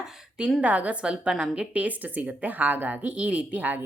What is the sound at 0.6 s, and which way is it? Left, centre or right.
Speech, right.